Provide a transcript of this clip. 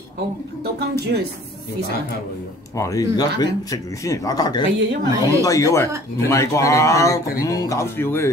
好，到金主去試食。哇！你而家俾食完先嚟打卡嘅？係啊，因為咁得意嘅喂，唔係啩？咁搞笑嘅。